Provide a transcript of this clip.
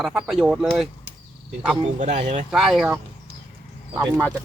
ารพัดประโยชน์เลย เป็นเครื่องปรุงก็ได้ใช่ไหม ใช่ครับตำมาจาก